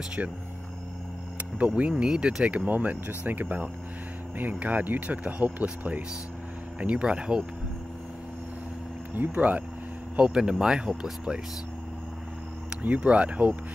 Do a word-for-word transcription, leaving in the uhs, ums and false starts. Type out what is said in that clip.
Christian. But we need to take a moment and just think about, man, God, you took the hopeless place and you brought hope. You brought hope into my hopeless place. You brought hope.